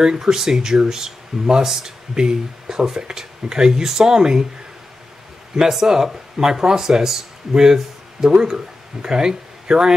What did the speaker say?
Procedures must be perfect. Okay, you saw me mess up my process with the Ruger. Okay, here I